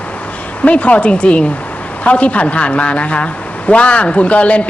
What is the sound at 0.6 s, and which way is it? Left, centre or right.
Speech, left.